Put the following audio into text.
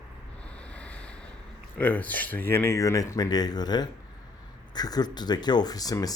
Evet, işte yeni yönetmeliğe göre Kükürtlü'deki ofisimiz.